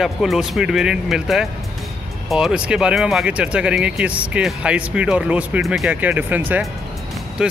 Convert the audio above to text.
आपको लो speed variant मिलता है और इसके बारे में हम आगे चर्चा करेंगे कि इसके हाई स्पीड और लो स्पीड में क्या क्या डिफरेंस है। तो।